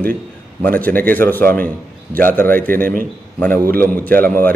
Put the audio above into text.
మన చెన్నకేశవ స్వామి జాతర అయితేనేమి, మన ఊర్లో ముత్యాలమ్మవారి.